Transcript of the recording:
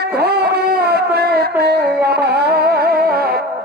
আমার।